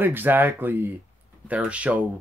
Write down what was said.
Exactly their show